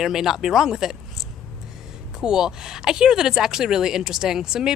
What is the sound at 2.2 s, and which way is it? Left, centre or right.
Speech, centre.